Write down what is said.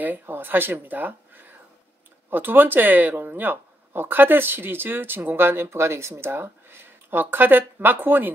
게 사실입니다. 두 번째로는요, 카뎃 시리즈 진공관 앰프가 되겠습니다. 카뎃 마크 1.